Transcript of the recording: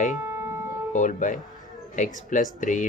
Whole by x plus 3.